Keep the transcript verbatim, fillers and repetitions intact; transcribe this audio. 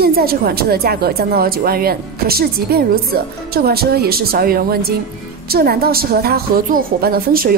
现在这款车的价格降到了九万元，可是即便如此，这款车也是少有人问津。这难道是和他合作伙伴的分手有？